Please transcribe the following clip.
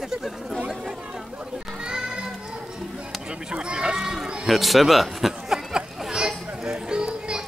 Możemy się uśmiechać? Trzeba.